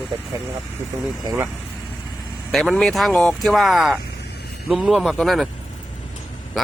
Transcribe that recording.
แต่แข็งนะครับคือตรงนี้แข็งละ แต่มันมีทางออกที่ว่า นุ่มๆครับตรงนั้นนะ